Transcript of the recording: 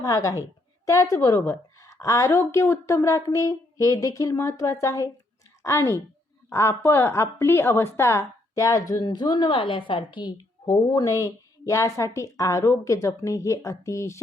भाग आहे. त्याचबरोबर आरोग्य उत्तम राखणे हे देखील महत्त्वाचं आहे आणि आपली अवस्था त्या झुनझुनवाल्यासारखी होऊ नये यासाठी आरोग्य जपणे हे अतिशय.